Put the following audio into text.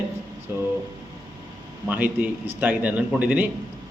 So ಮಾಹಿತಿ ಇಷ್ಟ ಆಗಿದೆ ಅಂತ ಅಂದ್ಕೊಂಡಿದ್ದೀನಿ.